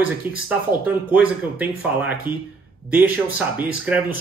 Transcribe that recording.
Aqui, que está faltando coisa que eu tenho que falar aqui, deixa eu saber, escreve nos